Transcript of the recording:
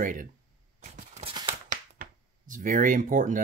It's very important to